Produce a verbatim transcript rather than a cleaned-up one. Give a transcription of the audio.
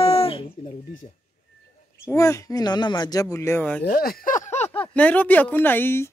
Inaru- Inarudisha. We, mi naona maajabu leo haki. Nairobi hakuna hii.